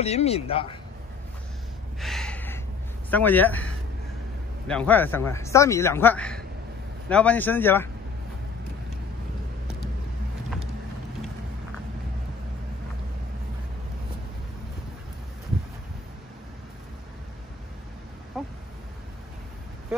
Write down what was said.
灵敏的，3块钱，2块3块，3米2块，来，我帮你绳子解吧。好。